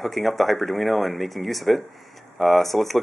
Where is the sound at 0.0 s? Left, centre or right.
Centre.